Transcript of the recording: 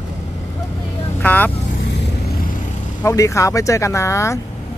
ครับ โชคดีครับไปเจอกันนะ